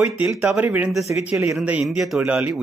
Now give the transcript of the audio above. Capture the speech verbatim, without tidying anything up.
குவைத்தில் தவறி விழுந்து சிகிச்சையில் இருந்த இந்திய தொழிலாளி.